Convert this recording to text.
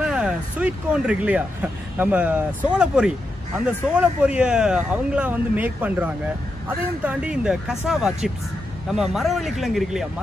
Sweet cone இருக்கு இல்லையா, நம்ம சோளப்பொரி, அந்த சோளப்பொரியை அவங்களா வந்து மேக் பண்ணுறாங்க. அதையும் தாண்டி இந்த கசாவா சிப்ஸ், நம்ம மரவள்ளி கிழங்கு இருக்கு இல்லையா,